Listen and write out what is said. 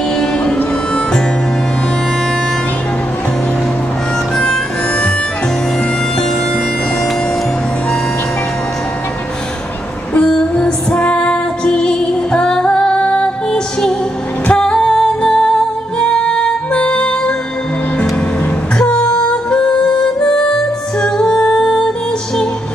うさぎおいしかの山こぶのつりし。